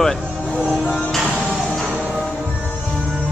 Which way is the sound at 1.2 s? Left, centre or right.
Centre.